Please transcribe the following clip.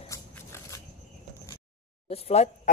This flight.